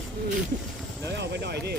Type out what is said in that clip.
เลยออกไปหน่อยดิ